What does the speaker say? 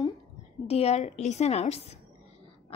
Dear listeners.